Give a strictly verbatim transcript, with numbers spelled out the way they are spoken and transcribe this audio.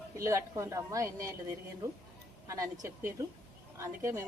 ఇల్లు కట్టుకొని రమ్మా, ఎన్ని ఏళ్ళు తిరిగిండ్రు అని అని చెప్పిండ్రు. అందుకే మేము.